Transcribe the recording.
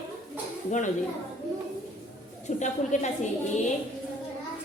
ગણો જોઈએ, છૂટા ફૂલ કેટલા છે? એક.